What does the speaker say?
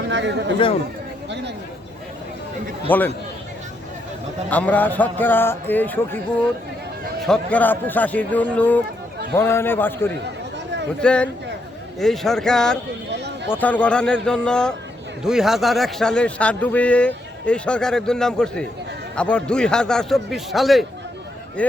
বলেন। আমরা শতকরা এই সখীপুর শতকরা 85 জন লোক বনায়নে বাস করি, বুঝছেন। এই সরকার পতন গঠনের জন্য 2001 সালে সার ডুবিয়ে এই সরকারের দুর্নাম করছে। আবার 2024 সালে।